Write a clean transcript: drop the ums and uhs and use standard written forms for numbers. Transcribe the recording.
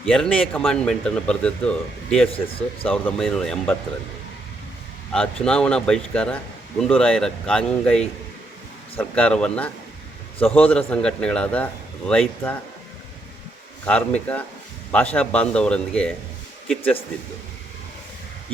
ಎರಡನೆಯ ಕಮಾಂಡ್ಮೆಂಟನ್ನು ಬರೆದಿದ್ದು DSS 1980ರಲ್ಲಿ. ಆ ಚುನಾವಣಾ ಬಹಿಷ್ಕಾರ ಗುಂಡೂರಾಯರ ಕಾಂಗೈ ಸರ್ಕಾರವನ್ನು ಸಹೋದರ ಸಂಘಟನೆಗಳಾದ ರೈತ, ಕಾರ್ಮಿಕ, ಭಾಷಾ ಬಾಂಧವರೊಂದಿಗೆ ಕಿತ್ತೆಸೆದಿದ್ದು.